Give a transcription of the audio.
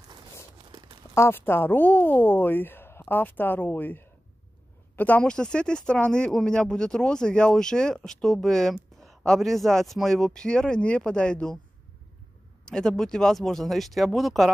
А второй. Потому что с этой стороны у меня будет роза, я уже, чтобы обрезать моего Пьера, не подойду. Это будет невозможно. Значит, я буду.